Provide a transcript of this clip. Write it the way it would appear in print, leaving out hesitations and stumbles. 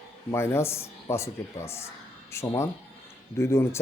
Minus 5 একে 5 সমান 2 দুগুণে।